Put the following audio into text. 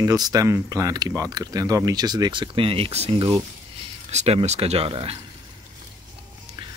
Single stem plant की बात करते हैं तो आप नीचे से देख सकते हैं एक सिंगल स्टेम इसका जा रहा है।